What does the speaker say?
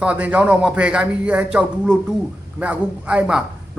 စာသင်ကျောင်းတော်မှာဖယ်ခိုင်းပြီးကျောက်တူးလို့တူးခင်ဗျအခုအဲ့မှာ။